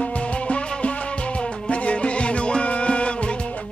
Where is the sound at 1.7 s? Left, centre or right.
Left.